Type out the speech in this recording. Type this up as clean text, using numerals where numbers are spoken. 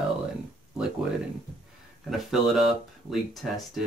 And liquid, and gonna fill it up, leak test it.